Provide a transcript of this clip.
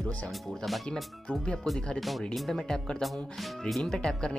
074 था। बाकी मैं प्रूफ भी आपको दिखा देता हूँ। रिडीम पे मैं टैप करता हूँ। रिडीम पे टैप करने